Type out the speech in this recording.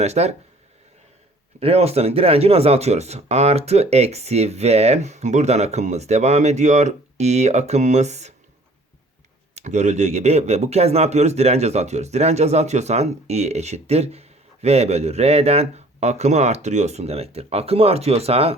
Arkadaşlar, reostanın direncini azaltıyoruz. Artı eksi V. Buradan akımımız devam ediyor. I akımımız görüldüğü gibi ve bu kez ne yapıyoruz? Direnci azaltıyoruz. Direnci azaltıyorsan I eşittir V bölü R'den akımı arttırıyorsun demektir. Akım artıyorsa